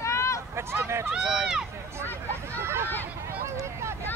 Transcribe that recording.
That's to match his eye, but you can't see it.